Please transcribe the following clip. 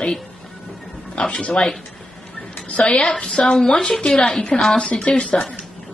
Oh, she's awake. So, yep, so once you do that, you can honestly do stuff.